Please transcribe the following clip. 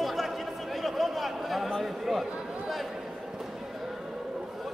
Bora, Maurício.